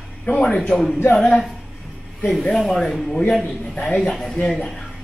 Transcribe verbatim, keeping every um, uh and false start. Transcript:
咁我哋做完之後咧，記唔記得我哋每一年嘅第一日係邊一日啊？